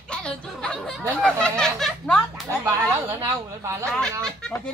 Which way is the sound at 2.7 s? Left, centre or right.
Right.